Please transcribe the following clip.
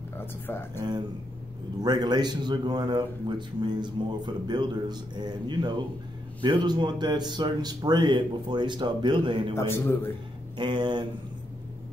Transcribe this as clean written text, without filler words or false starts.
That's a fact. And regulations are going up, which means more for the builders. And, you know, builders want that certain spread before they start building anyway. Absolutely. And